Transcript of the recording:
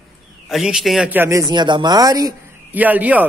A gente tem aqui a mesinha da Mari. E ali, ó,